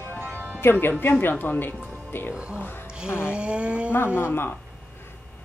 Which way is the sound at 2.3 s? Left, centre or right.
Centre.